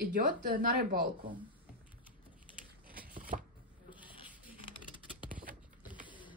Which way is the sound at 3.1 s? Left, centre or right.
Right.